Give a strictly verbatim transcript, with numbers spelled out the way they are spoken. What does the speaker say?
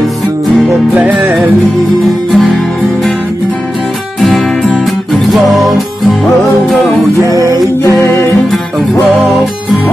Su o pleli. Whoa, whoa, whoa, yeah, yeah. Whoa.